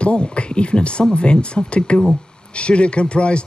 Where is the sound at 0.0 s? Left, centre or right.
Left.